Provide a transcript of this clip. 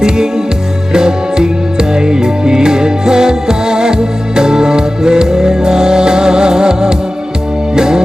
จริง รักจริงใจอยู่เคียงข้างกายตลอดเวลา อย่า